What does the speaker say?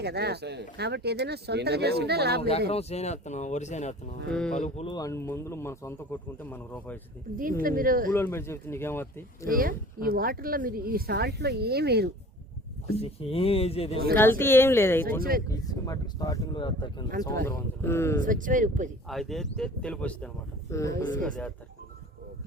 కదా. కాబట్టి ఏదైనా సొంతంగా చేసుకుంటే లాభం ఏదైనా. ఎకరం చేను వేస్తున్నాం, వరి చేను వేస్తున్నాం, కలుపులు అన్ని మందులు మన సొంత కొట్టుకుంటే మనకు రూపాయి వచ్చింది. దీంట్లో మీరు కూలోళ్ళు మీరు చెప్తే నీకేమొస్తాయి? అయ్యా, ఈ వాటర్ లో మీరు ఈ సాల్ట్ లో ఏం వేరు? అసలు ఏం వేసేది? కల్తీ ఏం లేదు అయితే. ఇసుక మట్టుకు స్టార్టింగ్ లో వేస్తారు కింద సముద్రం వంతున. స్వచ్ఛమైన ఉప్పు అది. అది వేస్తే తెలుపు వచ్చింది అనమాట. ఇసుక అది వేస్తారు కింద.